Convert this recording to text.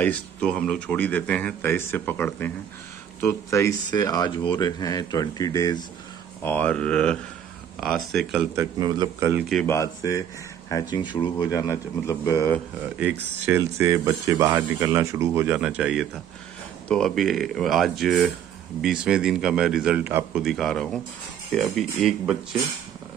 22 तो हम लोग छोड़ ही देते हैं, 23 से पकड़ते हैं। तो 23 से आज हो रहे हैं 20 डेज़ और आज से कल तक में, मतलब कल के बाद से हैचिंग शुरू हो जाना, मतलब एक शेल से बच्चे बाहर निकलना शुरू हो जाना चाहिए था। तो अभी आज 20वें दिन का मैं रिज़ल्ट आपको दिखा रहा हूँ कि अभी एक बच्चे।